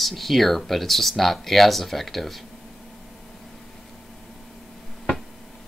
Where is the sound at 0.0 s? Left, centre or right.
Centre.